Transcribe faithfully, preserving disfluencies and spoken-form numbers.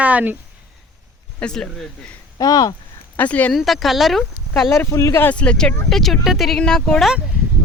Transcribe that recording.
అని. అసలు ఆ, అసలు ఎంత కలరు కలర్ఫుల్గా అసలు చెట్టు చుట్టూ తిరిగినా కూడా.